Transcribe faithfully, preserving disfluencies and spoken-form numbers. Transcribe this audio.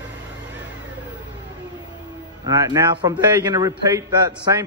All right, now from there, you're gonna repeat that same